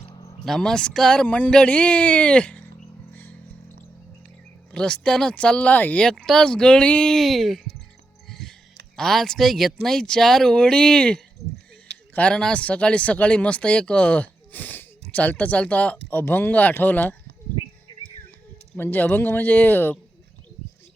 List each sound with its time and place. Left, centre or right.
0.4 s speech: centre
4.7 s speech: centre
6.1 s speech: centre
7.0 s speech: centre
8.3 s music: centre
9.0 s speech: centre; by 17.2 s left
18.9 s speech: left